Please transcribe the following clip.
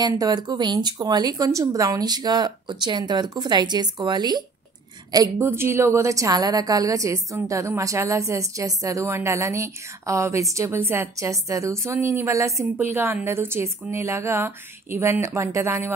వరకు వేయించుకోవాలి. కొంచెం బ్రౌనిష్గా వచ్చేంత వరకు ఫ్రై చేసుకోవాలి. ఎగ్ బుర్జీలో కూడా చాలా రకాలుగా చేస్తుంటారు. మసాలాస్ యాడ్ చేస్తారు అండ్ అలానే వెజిటేబుల్స్ యాడ్ చేస్తారు. సో నేను ఇవాళ సింపుల్గా అందరూ చేసుకునేలాగా, ఈవెన్ వంట రాని